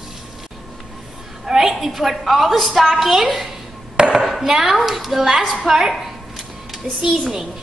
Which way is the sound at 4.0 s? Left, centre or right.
Centre.